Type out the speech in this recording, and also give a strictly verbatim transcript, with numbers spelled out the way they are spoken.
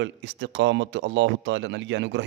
ഇസ്തിഖാമത്ത് അല്ലാഹു തആല നൽകി അനുഗ്രഹിക്കും.